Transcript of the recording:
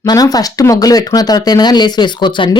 మనం ఫస్ట్ మొగ్గలు పెట్టుకున్న తర్వాత అయినా కానీ లేస్ వేసుకోవచ్చు అండి.